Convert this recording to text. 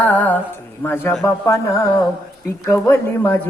माझ्या बापानं पिकवली माझी.